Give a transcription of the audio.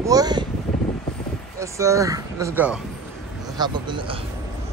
Boy. Yes, sir. Let's go. Let's hop up in the.